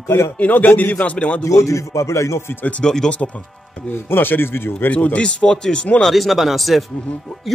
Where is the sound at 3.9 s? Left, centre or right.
Left.